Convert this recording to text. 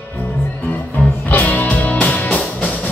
(no speech)